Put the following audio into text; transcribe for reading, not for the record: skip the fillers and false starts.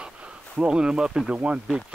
Rolling them up into one big